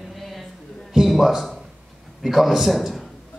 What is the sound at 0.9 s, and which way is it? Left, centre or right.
A man's voice, centre.